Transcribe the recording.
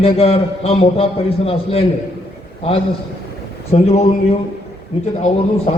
नगर हा मोठा परिसर असल्याने आज संजय भाऊंनी निश्चित आवर्जून सांग.